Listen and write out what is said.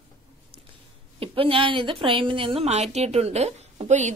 ഇപ്പം ഞാനിത് ഫ്രെയിമിൽ നിന്ന് മാറ്റിയിട്ടുണ്ട്. അപ്പോൾ.